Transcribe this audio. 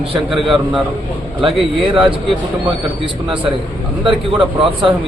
శంకర్ గారు ఉన్నారు. అలాగే ఏ రాజకీయ కుటుంబం ఇక్కడ తీసుకున్నా సరే అందరికీ కూడా ప్రోత్సాహం.